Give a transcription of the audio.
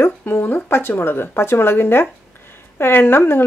3 പച്ചമുളക്. പച്ചമുളകിന്റെ എണ്ണം നിങ്ങൾ